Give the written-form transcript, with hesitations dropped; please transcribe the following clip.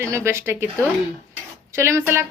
ಇನ್ನೂ ಬೆಸ್ಟ್ ಆಕಿತ್ತು. ಚೋಲೆ ಮಸಾಲ.